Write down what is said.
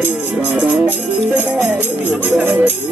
(no speech)